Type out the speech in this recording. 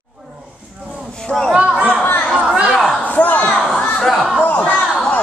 Frog. Frog. Frog. Frog.